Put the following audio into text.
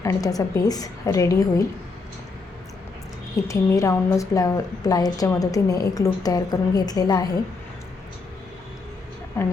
आणि त्याचा base ready होईल. इथे मी राऊंड नोज प्लायरच्या मदतीने एक लूप तयार करून घेतलेला आहे. आणि